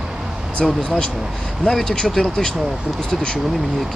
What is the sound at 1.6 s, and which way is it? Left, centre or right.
Speech, centre.